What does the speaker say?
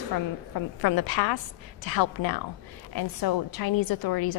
From the past to help now. And so Chinese authorities.